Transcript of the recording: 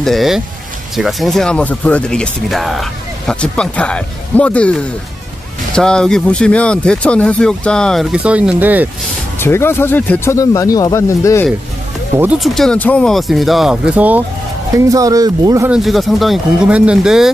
네, 제가 생생한 모습 보여드리겠습니다. 자, 직방탈 머드. 자, 여기 보시면 대천 해수욕장 이렇게 써 있는데, 제가 사실 대천은 많이 와봤는데 머드 축제는 처음 와봤습니다. 그래서 행사를 뭘 하는지가 상당히 궁금했는데.